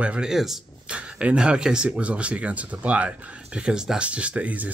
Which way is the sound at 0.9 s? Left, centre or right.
Centre.